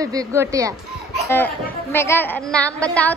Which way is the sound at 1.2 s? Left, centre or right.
Centre.